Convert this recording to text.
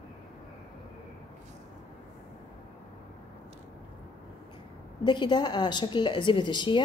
ده كده شكل زبدة الشيا.